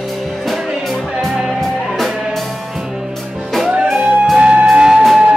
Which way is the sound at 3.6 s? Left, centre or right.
Centre.